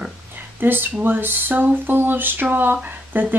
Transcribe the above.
This was so full of straw that